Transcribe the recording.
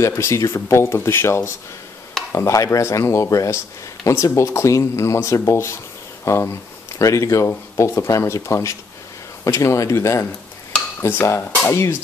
That procedure for both of the shells, the high brass and the low brass. Once they're both clean and once they're both ready to go, both the primers are punched. What you're going to want to do then is I used